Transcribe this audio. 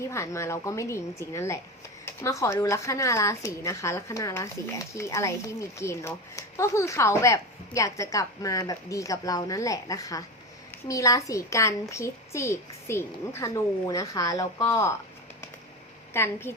ที่ผ่านมาเราก็ไม่ดีจริงๆนั่นแหละ มาขอดูลัคนาราศีนะคะ ลัคนาราศีที่อะไรที่มีเกณฑ์เนาะก็คือเขาแบบอยากจะกลับมาแบบดีกับเรานั่นแหละนะคะ มีราศีกันย์พิจิก สิงห์ธนูนะคะ แล้วก็ กันย์พิ